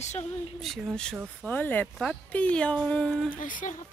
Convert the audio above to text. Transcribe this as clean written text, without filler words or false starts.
نمشيو نشوفو les papillons.